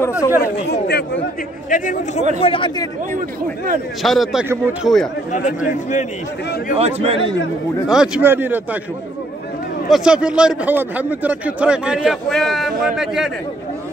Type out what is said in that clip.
شحال عطاكم ولد خويا؟ 80. 80 عطاكم. وصافي الله يربحوها محمد، راك طريقي. يا خويا محمد.